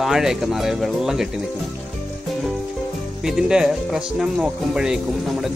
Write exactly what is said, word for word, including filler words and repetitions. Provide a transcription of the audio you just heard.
താഴെയൊക്കെ നിറയെ വെള്ളം കെട്ടി നിൽക്കുന്നുണ്ട്. അപ്പം ഇതിന്റെ പ്രശ്നം നോക്കുമ്പോഴേക്കും നമ്മുടെ